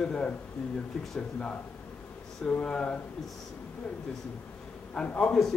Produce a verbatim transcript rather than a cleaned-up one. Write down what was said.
The, the pictures now. So uh, it's very interesting. And obviously,